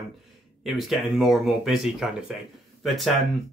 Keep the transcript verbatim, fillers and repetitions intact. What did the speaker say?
It was getting more and more busy kind of thing. But um,